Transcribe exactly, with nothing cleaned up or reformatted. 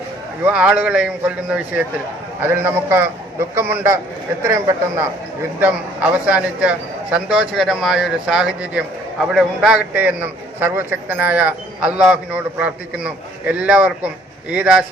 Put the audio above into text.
U- ആളുകളെയും കൊല്ലുന്ന വിഷയത്തിൽ അതിൽ നമുക്ക് ദുഃഖമുണ്ട്. എത്രയും പെട്ടെന്ന് യുദ്ധം അവസാനിച്ച് സന്തോഷകരമായൊരു സാഹചര്യം അവിടെ ഉണ്ടാകട്ടെ എന്നും സർവശക്തനായ അള്ളാഹുവിനോട് പ്രാർത്ഥിക്കുന്നു. എല്ലാവർക്കും ഈദാശ.